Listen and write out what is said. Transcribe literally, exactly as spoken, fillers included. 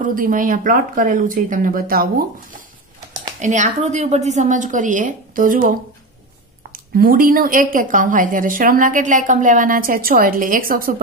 આકૃતિમાં અહીંયા પ્લોટ કરેલું છે એ તમને બતાવવું. એની આકૃતિ ઉપરથી સમજ કરીએ તો જુઓ, મૂડીનું એક એકમ હોય ત્યારે શ્રમના કેટલા એકમ લેવાના છે? છ. એટલે એક્સ અક્ષ ઉપર.